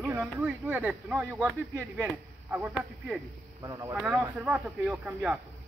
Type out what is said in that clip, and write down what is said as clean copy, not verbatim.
Lui ha detto: no, io guardo i piedi, bene, ha guardato i piedi, ma non ha osservato che io ho cambiato.